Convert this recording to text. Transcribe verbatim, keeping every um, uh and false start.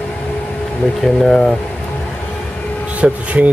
We can uh, just have to change.